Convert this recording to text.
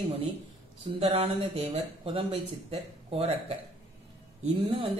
முனி, சுந்தரானந்த தேவர், குதம்பை சித்தர், கோரக்கர். இன்னும் வந்து